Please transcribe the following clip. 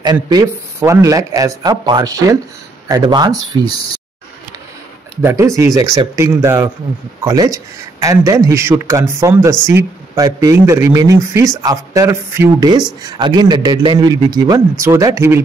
And pay 1 lakh as a partial advance fees. That is, he is accepting the college, and then he should confirm the seat by paying the remaining fees after few days. Again, the deadline will be given so that he will